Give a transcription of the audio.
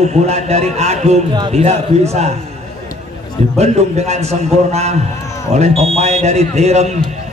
Pukulan dari Agung tidak bisa dibendung dengan sempurna oleh pemain dari Tirem.